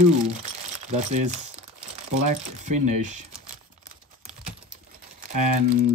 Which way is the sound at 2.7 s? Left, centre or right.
Right.